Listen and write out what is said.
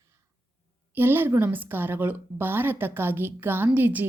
ಎಲ್ಲರಿಗೂ ನಮಸ್ಕಾರಗಳು. ಭಾರತಕ್ಕಾಗಿ ಗಾಂಧೀಜಿ.